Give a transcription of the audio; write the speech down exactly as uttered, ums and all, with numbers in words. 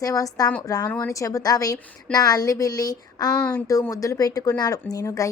వస్తాము, రాను అని చెబుతావే నా అల్లి బిల్లి ఆ అంటూ ముద్దులు పెట్టుకున్నాడు. నేను.